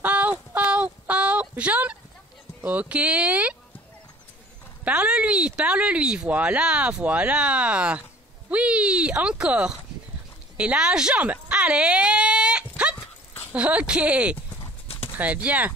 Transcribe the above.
Oh, oh, oh, jambe. Ok. Parle-lui, parle-lui. Voilà, voilà. Oui, encore. Et la jambe. Allez, hop. Ok. Très bien.